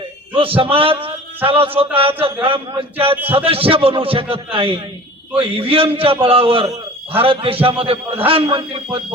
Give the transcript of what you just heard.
जो समाज साला स्वतःच ग्रामपंचायत सदस्य बनू शकत नाही, तो ईव्हीएमच्या बळावर भारत देशामध्ये प्रधानमंत्री पद.